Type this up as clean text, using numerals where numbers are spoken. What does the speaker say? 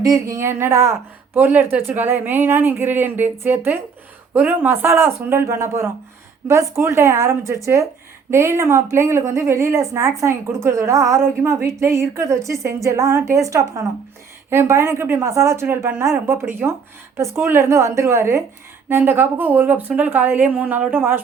எப்படி இருக்கீங்க? என்னடா பொருள் எடுத்து வச்சுருக்காளே, மெயினான இன்க்ரீடியண்ட்டு சேர்த்து ஒரு மசாலா சுண்டல் பண்ண போகிறோம். இப்போ ஸ்கூல் டைம் ஆரம்பிச்சிருச்சு. டெய்லி நம்ம பிள்ளைங்களுக்கு வந்து வெளியில் ஸ்நாக்ஸ் வாங்கி கொடுக்குறத விட ஆரோக்கியமாக வீட்டிலே இருக்கிறத வச்சு செஞ்சிடலாம். ஆனால் டேஸ்ட்டாக பண்ணணும். என் பையனுக்கு இப்படி மசாலா சுண்டல் பண்ணால் ரொம்ப பிடிக்கும். இப்போ ஸ்கூல்லேருந்து வந்துடுவார். நான் இந்த கப்புக்கு ஒரு கப் சுண்டல் காலையிலேயே 3-4 வட்டம் வாஷ்.